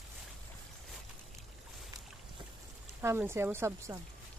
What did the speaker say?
Aman siya mo sabsab.